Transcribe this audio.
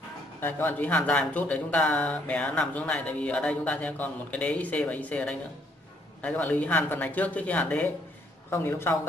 Đây, các bạn chú ý hàn dài một chút để chúng ta bẻ nằm xuống này, tại vì ở đây chúng ta sẽ còn một cái đế IC và IC ở đây nữa. Đây, các bạn lưu ý hàn phần này trước trước khi hàn đế, không thì lúc sau.